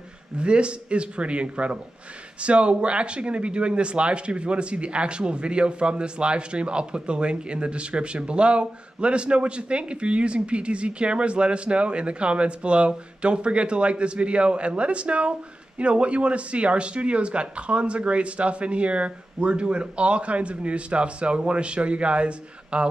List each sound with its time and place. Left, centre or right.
0.4 s speech: right